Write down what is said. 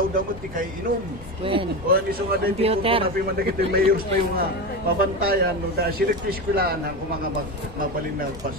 Da met ti kaiinom. Wen. O, isu nga daytoy computer. Kuna piman dagiti mayors tayo nga mabantayan no da asideg ti eskwelaan, haan koma nga mabalin nga